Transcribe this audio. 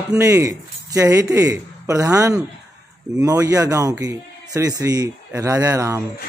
अपने चहेते प्रधान मवैया गांव की श्री श्री राजा राम।